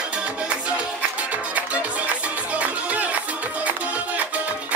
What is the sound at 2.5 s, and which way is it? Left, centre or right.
Music, centre.